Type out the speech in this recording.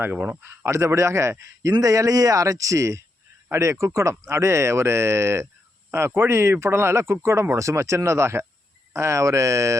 போகணும். அடுத்தபடியாக இந்த இலையே அரைச்சி அப்படியே குக்குடம், அப்படியே ஒரு கோழி புடலாம் இல்லை, குக்குடம் போடணும். சும்மா சின்னதாக ஒரு.